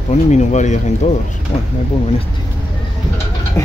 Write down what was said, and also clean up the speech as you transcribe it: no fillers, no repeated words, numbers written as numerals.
Ponen minusválidos en todos. Bueno, me pongo en este.